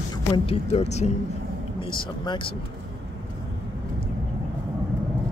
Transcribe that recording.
2013 Nissan Maxima.